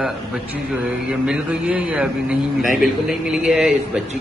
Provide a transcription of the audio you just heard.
बच्ची जो है ये मिल गई है या अभी नहीं मिली? नहीं, बिल्कुल नहीं मिली है। इस बच्ची।